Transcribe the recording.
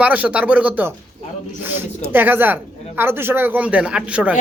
1200, তারপরে কত? 1000, আরো 200 টাকা কম দেন, 800 টাকা।